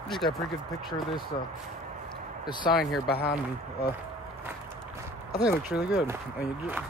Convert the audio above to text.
Just got a pretty good picture of this sign here behind me. I think it looks really good. I mean,